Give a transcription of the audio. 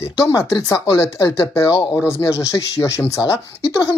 To matryca OLED LTPO o rozmiarze 6,8 cala i trochę